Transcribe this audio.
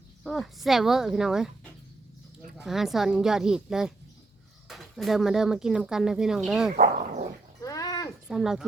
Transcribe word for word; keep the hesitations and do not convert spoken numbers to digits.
โอ้แซ่บเวอร์พี่น้องเอ้ย อาหารสอนยอดฮิตเลย มาเดินมาเดินมากินน้ำกันนะพี่น้องเด้อ สำหรับ